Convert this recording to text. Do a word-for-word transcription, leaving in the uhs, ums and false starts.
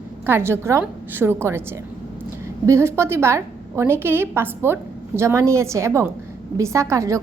কার্যক্রম শুরু করেছে। বৃহস্পতিবার অনেকেরই পাসপোর্ট জমা নিয়েছে এবং ভিসা কার্য।